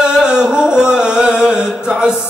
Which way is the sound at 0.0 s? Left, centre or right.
Centre.